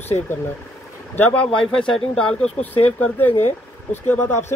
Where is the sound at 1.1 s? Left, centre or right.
Left.